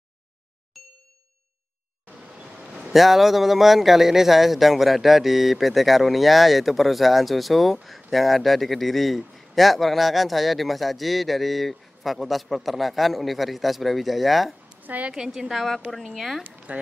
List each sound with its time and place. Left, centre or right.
0.8 s ding: centre
2.9 s speech: centre
14.8 s a sound: right
15.1 s a woman's voice: centre
15.5 s a woman's voice: centre